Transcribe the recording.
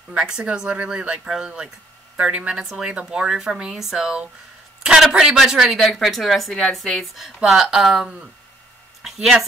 Mexico's literally like probably like 30 minutes away, the border from me, so kind of pretty much already there compared to the rest of the United States. But yeah, so.